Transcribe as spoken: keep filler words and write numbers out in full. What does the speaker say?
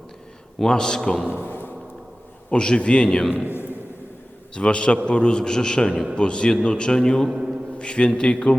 Łaską, ożywieniem, zwłaszcza po rozgrzeszeniu, po zjednoczeniu w świętej Komunii.